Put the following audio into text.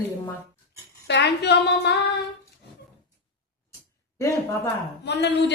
అమ్మా. Thank you అమ్మమ్మ. ఏ పాపా. మొన్న నువ్వు.